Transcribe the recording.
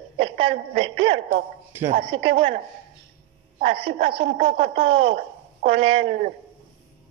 Estar despierto. Claro. Así que bueno, así pasó un poco todo con él.